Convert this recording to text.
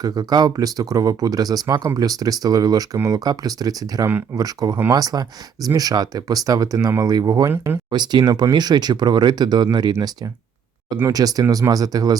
Какао плюс цукрова пудра за смаком плюс 3 столові ложки молока плюс 30 г вершкового масла. Змішати, поставити на малий вогонь, постійно помішуючи, проварити до однорідності. Одну частину змазати глазур'ю.